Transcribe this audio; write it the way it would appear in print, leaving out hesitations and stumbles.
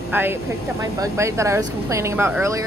I picked up my bug bite that I was complaining about earlier.